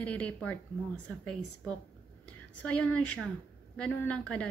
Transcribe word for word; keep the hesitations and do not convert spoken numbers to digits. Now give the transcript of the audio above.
I-report mo sa Facebook. So, ayun lang siya. Ganun lang kadali.